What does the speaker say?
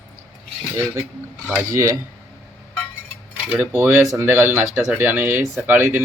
हे ते भाजी आहे. इकडे पोहे आहे संध्याकाळी नाश्त्यासाठी आणि हे सकाळी त्यांनी.